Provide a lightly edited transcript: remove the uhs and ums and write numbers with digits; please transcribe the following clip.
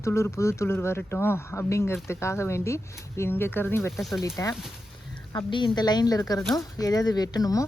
துளிர் புது துளிர் வரட்டும் அப்படிங்கிறதுக்காக வேண்டி இங்கே இருக்கிறதையும் வெட்ட சொல்லிட்டேன். அப்படி இந்த லைனில் இருக்கிறதும் எதாவது வெட்டணுமோ.